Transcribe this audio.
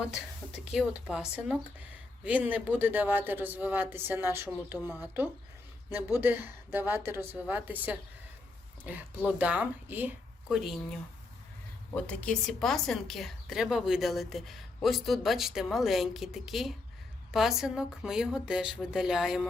От такий от пасинок. Він не буде давати розвиватися нашому томату, не буде давати розвиватися плодам і корінню. От такі всі пасинки треба видалити. Ось тут, бачите, маленький такий пасинок, ми його теж видаляємо.